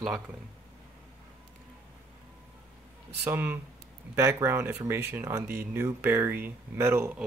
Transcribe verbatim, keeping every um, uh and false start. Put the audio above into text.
Lachlan. Some background information on the Newbery Medal.